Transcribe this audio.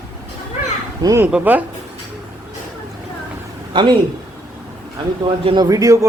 বাবা, আমি তোমার জন্য ভিডিও।